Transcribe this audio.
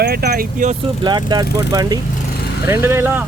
Toyota Etios black dash board బండి, రెండు వేల